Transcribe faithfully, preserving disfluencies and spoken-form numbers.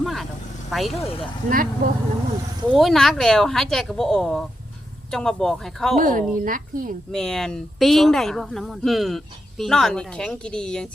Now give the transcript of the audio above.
มาดอกไปเลยแหละ นักบ่น้ำมัน โอ้ยหนักแล้วหายใจก็บ่ออกจังมาบอกให้เข้าอ มือ อก นี่นักแฮง แมน ตีงได้บ่น้ำมนต์ อืม ตีง นอน ก็บ่ได้ นี่แข็งกี่ดียัง